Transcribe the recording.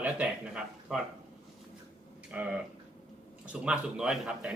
แล้วแต่นะครับทอด สุกมากสุกน้อยนะครับแต่